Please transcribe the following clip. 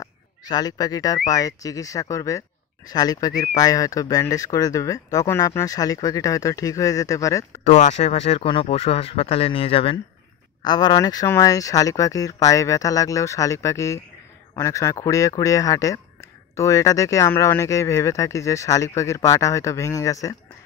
শালিক পাখিটার পায়ের চিকিৎসা করবে, শালিক পাখির পায়ে হয়তো ব্যান্ডেজ করে দেবে, তখন আপনার শালিক পাখিটা হয়তো ঠিক হয়ে যেতে পারে। তো আশেপাশের কোনো পশু হাসপাতালে নিয়ে যাবেন। আবার অনেক সময় শালিক পাখির পায়ে ব্যথা লাগলেও শালিক পাখি অনেক সময় খুঁড়িয়ে খুঁড়িয়ে হাঁটে। তো এটা দেখে আমরা অনেকেই ভেবে থাকি যে শালিক পাখির পাটা হয়তো ভেঙে গেছে।